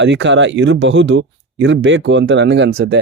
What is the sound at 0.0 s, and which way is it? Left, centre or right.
Speech, right.